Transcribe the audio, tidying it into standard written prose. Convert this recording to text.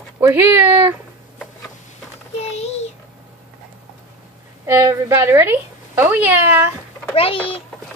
We're here. Yay. Everybody ready? Oh yeah. Ready.